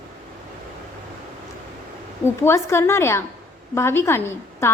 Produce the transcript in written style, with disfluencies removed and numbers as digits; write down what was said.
उपवास करणाऱ्या भाविकांनी.